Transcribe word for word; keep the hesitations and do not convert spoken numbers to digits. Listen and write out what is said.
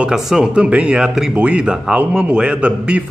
Colocação também é atribuída a uma moeda.